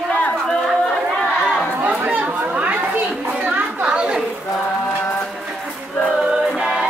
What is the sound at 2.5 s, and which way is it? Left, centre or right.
Chatter, right.